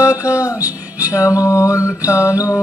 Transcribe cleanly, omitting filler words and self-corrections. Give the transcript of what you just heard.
আকাশ শ্যামল কানন।